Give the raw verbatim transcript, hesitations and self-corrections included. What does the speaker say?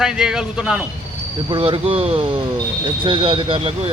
చేయగలుగుతున్నాను. ఇప్పటి వరకు ఎక్సైజ్ అధికారులకు.